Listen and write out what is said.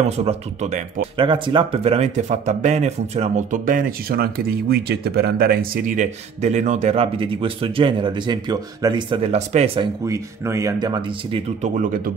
Soprattutto tempo. Ragazzi, l'app è veramente fatta bene, funziona molto bene, ci sono anche degli widget per andare a inserire delle note rapide di questo genere, ad esempio la lista della spesa in cui noi andiamo ad inserire tutto quello che dobbiamo.